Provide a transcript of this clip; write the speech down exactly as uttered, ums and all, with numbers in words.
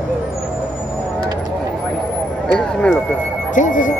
Ese sí me lo quedo. Sí, sí, sí.